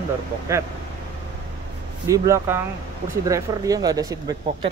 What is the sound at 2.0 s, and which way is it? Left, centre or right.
Speech, centre.